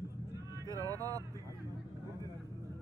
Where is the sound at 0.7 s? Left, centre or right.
Right.